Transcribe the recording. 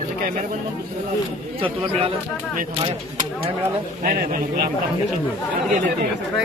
Camera बंद. चल, तुला मिळालं नाही? नाही मिळालं? नाही, नाही, नाही. गेले ते.